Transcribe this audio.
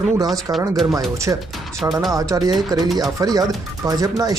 રાજકારણ ગરમાયો છે. શાળાના આચાર્યએ કરેલી આ ફરિયાદ ભાજપના.